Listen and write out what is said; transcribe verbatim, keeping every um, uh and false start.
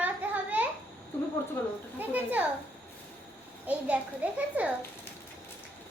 পড়াতে হবে। তুমি পড়ছো কেন? ওটা ঠাকুরের। দেখেছো? এই দেখো, দেখেছো?